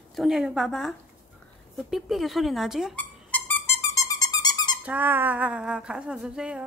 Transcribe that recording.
소니야, 이거 봐봐. 이거 삑삑이 소리 나지? 자, 가서 드세요.